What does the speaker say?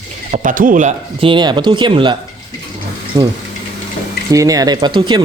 เอาปลาทูละทีเนี่ยปลาทูเข้มละ ทีเนี่ยได้ปลาทูเข้ม